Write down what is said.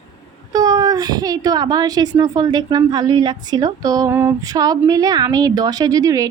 তো এই তো আবার সেই স্নোফল দেখলাম, ভালোই লাগছিল। তো সব মিলে আমি 10-এ যদি রেট